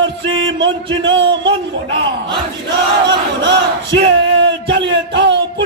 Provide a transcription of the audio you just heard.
মানছি না, মানব না। সিএএ জ্বালিয়ে দাও।